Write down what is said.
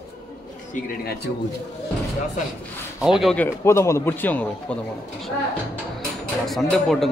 சீக்கிரம் அடிச்சுக்க போகுது. ஓகே ஓகே, போதும் போதும், பிடிச்சிவங்க போய், போதும் போதும். சண்டை போட்டு.